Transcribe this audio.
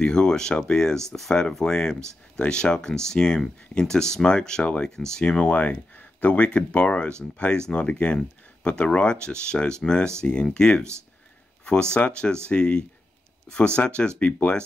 Yahuwah shall be as the fat of lambs, they shall consume, into smoke shall they consume away. The wicked borrows and pays not again, but the righteous shows mercy and gives. For such as be blessed.